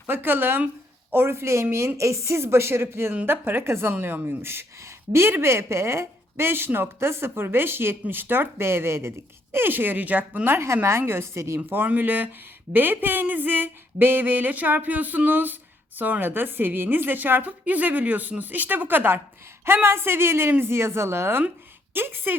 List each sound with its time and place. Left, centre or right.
0.1 s a woman's voice: right
11.7 s a woman's voice: right